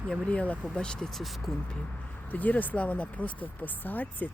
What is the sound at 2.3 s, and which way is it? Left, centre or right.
Speech, left.